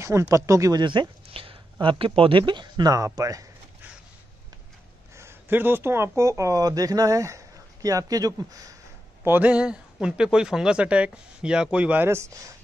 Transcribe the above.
उन पत्तों की वजह से आपके पौधे पे ना आ पाए। फिर दोस्तों आपको देखना है कि आपके जो पौधे हैं उन पे कोई फंगस अटैक या कोई वायरस।